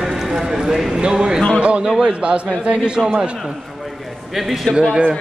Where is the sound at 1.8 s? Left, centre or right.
Right.